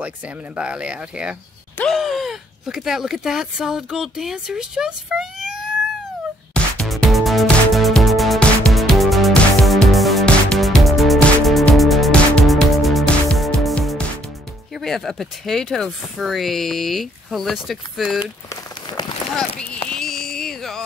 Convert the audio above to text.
Like salmon and barley out here. Look at that, look at that. Solid gold dancers just for you. Here we have a potato-free holistic food for puppies.